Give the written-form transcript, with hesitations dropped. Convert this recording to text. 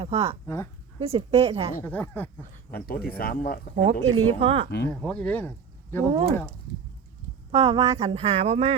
พ่อ ฮะ คือสิเป๊ะแท้ ก็ต้อง อันตัวที่สามว่า หกอีหลีพ่อ เนี่ยหกอีเด้น่ะเดี๋ยวผมหัวแล้ว พ่อว่าขันหาบ่มา